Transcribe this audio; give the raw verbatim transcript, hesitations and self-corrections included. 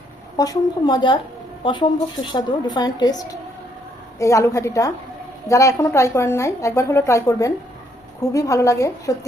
অসম্ভব মজার, অসম্ভব সুস্বাদু, ডিফারেন্ট টেস্ট এই আলু ঘাটিটা। যারা এখনও ট্রাই করেন নাই, একবার হলেও ট্রাই করবেন, খুবই ভালো লাগে সত্যি।